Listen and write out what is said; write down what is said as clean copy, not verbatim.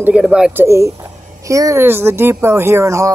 To get a bite to eat. Here is the depot here in